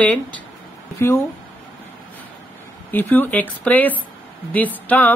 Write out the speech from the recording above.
If you express this term.